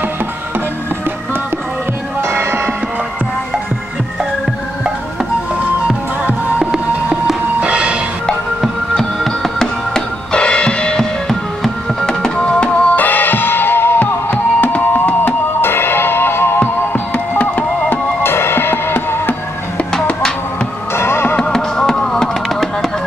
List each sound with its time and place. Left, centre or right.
2.2 s church bell: right
6.7 s music: centre
7.6 s a sound: centre
8.5 s music: centre
12.9 s music: left
14.3 s music: left
18.3 s music: left
20.9 s music: left
21.4 s music: centre